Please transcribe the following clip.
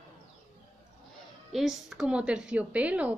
Es como terciopelo,